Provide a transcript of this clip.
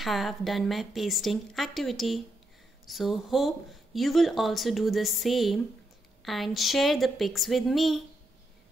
Have done my pasting activity. So hope you will also do the same and share the pics with me.